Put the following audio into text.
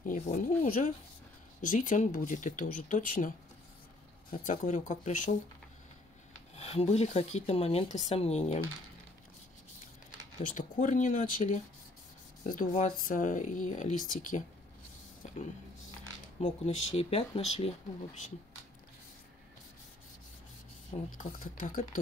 Его, ну, уже жить он будет, это уже точно. Отца говорил, как пришел, были какие-то моменты сомнения. То, что корни начали сдуваться и листики мокнущие пятна шли. В общем, вот как-то так. Это